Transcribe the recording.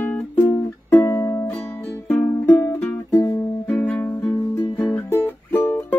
(no speech)